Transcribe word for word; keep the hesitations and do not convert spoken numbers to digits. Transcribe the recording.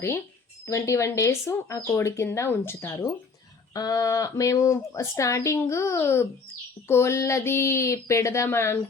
Twenty one days ఆ కోడి కింద ఉంచుతారు. మేము స్టార్టింగ్ కోళ్ళది పెడదాం.